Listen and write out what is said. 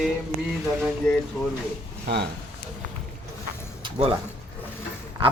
मी धनंजय थोरवे. हां, बोला.